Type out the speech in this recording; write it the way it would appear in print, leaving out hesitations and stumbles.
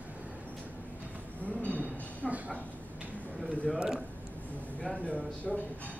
Got the daughter? Granddaughter Sophie.